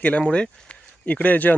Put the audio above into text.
केल्यामुळे इकडे जे.